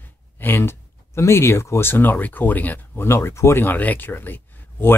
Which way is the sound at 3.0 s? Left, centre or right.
Left.